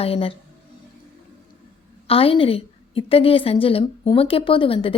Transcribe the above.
ஆயனர். ஆயனரே, இத்தகைய சஞ்சலம் உமக்கெப்போது வந்தது?